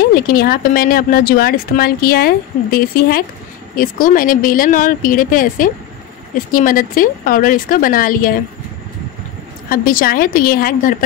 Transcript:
लेकिन यहाँ पे मैंने अपना जुगाड़ इस्तेमाल किया है, देसी हैक। इसको मैंने बेलन और पीढ़े पे ऐसे इसकी मदद से पाउडर इसका बना लिया है। आप भी चाहें तो ये हैक घर पर।